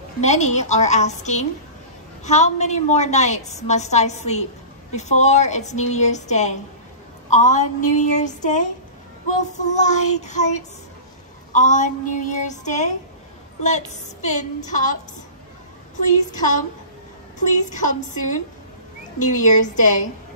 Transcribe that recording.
Many are asking, how many more nights must I sleep before it's New Year's Day? On New Year's Day, we'll fly kites. On New Year's Day, let's spin tops. Please come, please come soon. New Year's Day.